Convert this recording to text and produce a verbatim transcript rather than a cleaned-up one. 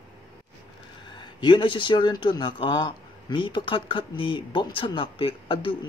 U N H C R rianṭuannak ah mi pakhat khat nih bawmhchanhnak pek a duh.